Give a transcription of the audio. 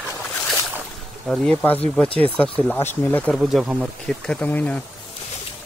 और ये पास भी बचे, सबसे लास्ट में ला करबो जब हमर खेत खत्म होई ना।